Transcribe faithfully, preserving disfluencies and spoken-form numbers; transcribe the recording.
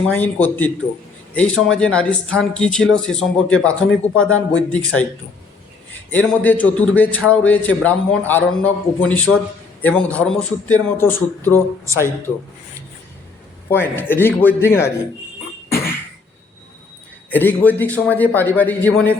সীমাহীন কর্তৃত্ব। এই সমাজে নারীর স্থান কী ছিল সে সম্পর্কে প্রাথমিক উপাদান বৈদিক সাহিত্য। এর মধ্যে চতুর্বেদ ছাড়াও রয়েছে ব্রাহ্মণ, আরণ্যক, উপনিষদ এবং ধর্মসূত্রের মতো সূত্র সাহিত্য। পয়েন্ট, ঋগ বৈদিক নারী। ঋগ বৈদিক সমাজে পারিবারিক জীবনে।